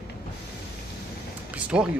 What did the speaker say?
Pistorius.